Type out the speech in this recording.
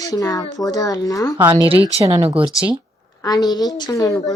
బోధ వలన ఆ నిరీక్షణను గూర్చి ఆ నిరీక్షణను.